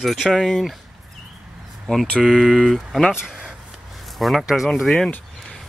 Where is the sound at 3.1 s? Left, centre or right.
Centre.